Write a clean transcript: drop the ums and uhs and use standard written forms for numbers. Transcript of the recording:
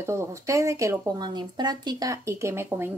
Todos ustedes que lo pongan en práctica y que me comenten.